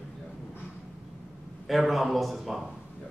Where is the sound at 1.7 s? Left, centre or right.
Centre.